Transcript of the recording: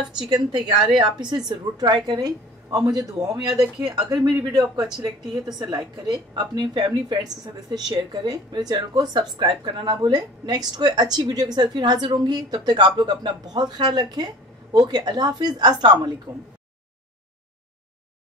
Chicken तैयार है, आप इसे ज़रूर ट्राई करें और मुझे दुआओं में याद रखें। अगर मेरी वीडियो आपको अच्छी लगती है तो इसे लाइक करें, अपने फैमिली फ्रेंड्स के साथ इसे शेयर करें, मेरे चैनल को सब्सक्राइब करना ना भूलें। नेक्स्ट कोई अच्छी वीडियो के साथ फिर हाजिर होंगी, तब तक आप लोग अपना बहुत ख्याल रखें। ओके, अल्लाह हाफिज़, अस्सलाम वालेकुम।